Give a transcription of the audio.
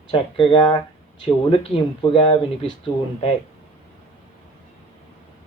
చక్కగా చెవులకి ఇంపుగా వినిపిస్తూ ఉంటాయి.